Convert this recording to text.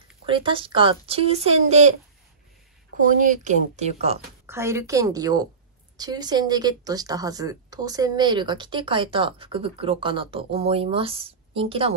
これ確か抽選で購入権っていうか、買える権利を抽選でゲットしたはず。当選メールが来て買えた福袋かなと思います。人気だもん。